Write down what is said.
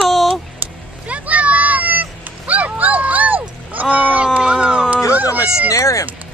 Oh. Get over there, I'm gonna snare him.